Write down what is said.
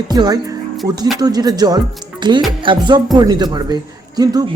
কী হয়, অতিরিক্ত যেটা জল ক্লে অ্যাবজর্ব করে নিতে পারবে, কিন্তু।